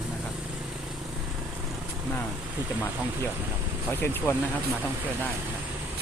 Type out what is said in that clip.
นะครับ น่าที่จะมาท่องเที่ยวนะครับ ขอเชิญชวนนะครับ มาท่องเที่ยวได้นะครับ